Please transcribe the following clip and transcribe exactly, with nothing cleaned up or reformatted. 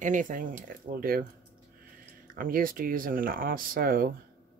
Anything it will do. I'm used to using an Oso.